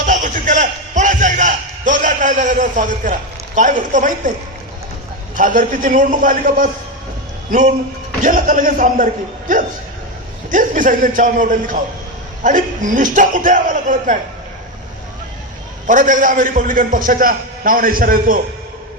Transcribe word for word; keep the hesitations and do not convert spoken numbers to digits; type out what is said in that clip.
स्वतः घोषित केला. पुन्हा एकदा जोरदार टाळ्या जगाचं स्वागत करा. काय घडतं माहित नाही. खासदारकीची निवडणूक आली का बस, निवडणूक गेलं का लगेच आमदारकी. तेच तेच मी सांगितलं, चहा मेवट्यांनी खाव आणि निष्ठा कुठे आहे आम्हाला कळत नाही. परत एकदा आम्ही रिपब्लिकन पक्षाच्या नावाने इशारा देतो.